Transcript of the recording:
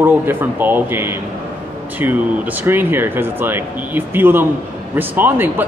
Different ball game to the screen here, because it's like you feel them responding, but